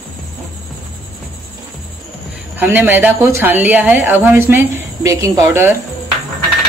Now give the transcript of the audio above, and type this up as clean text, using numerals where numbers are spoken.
हमने मैदा को छान लिया है। अब हम इसमें बेकिंग पाउडर,